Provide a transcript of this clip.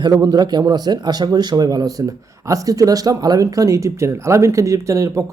Hello বন্ধুরা, কেমন আছেন? আশা করি সবাই ভালো আছেন। আজকে চলে আসলাম আলামিন খান ইউটিউব চ্যানেল। আলামিন খান ইউটিউব চ্যানেলের পক্ষ।